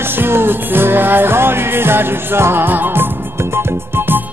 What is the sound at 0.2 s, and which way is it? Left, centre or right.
Music, right.